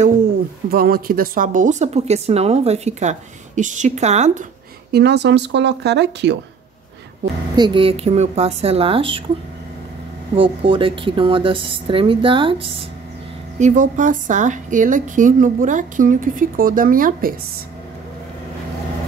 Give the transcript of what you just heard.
O vão aqui da sua bolsa, porque senão não vai ficar esticado. E nós vamos colocar aqui, ó. Peguei aqui o meu passo elástico, vou pôr aqui numa das extremidades e vou passar ele aqui no buraquinho que ficou da minha peça.